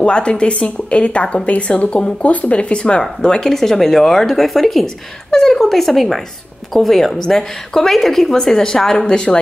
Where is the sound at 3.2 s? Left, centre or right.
Centre.